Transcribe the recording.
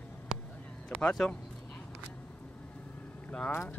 Chụp hết xuống. Đó.